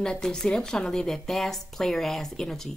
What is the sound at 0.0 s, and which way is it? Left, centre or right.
Speech, centre.